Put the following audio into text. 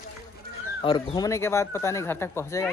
और घूमने के बाद पता नहीं घर तक पहुंचेगा।